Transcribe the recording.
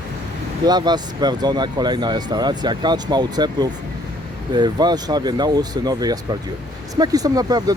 Dla Was sprawdzona kolejna restauracja, Karczma u Ceprów w Warszawie na Ursynowie, ja sprawdziłem. Smaki są naprawdę